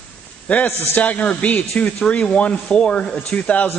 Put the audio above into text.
This is tag number B2314, a 2000.